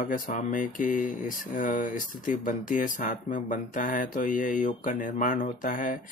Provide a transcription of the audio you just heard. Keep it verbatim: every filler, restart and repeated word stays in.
के स्वामी की इस स्थिति बनती है, साथ में बनता है, तो ये योग का निर्माण होता है।